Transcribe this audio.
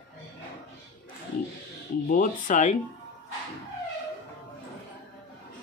Both side.